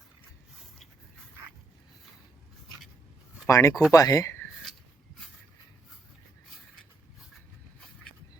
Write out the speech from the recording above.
पाणी खूप आहे.